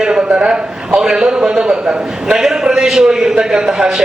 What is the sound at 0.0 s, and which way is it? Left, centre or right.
A man's voice, centre.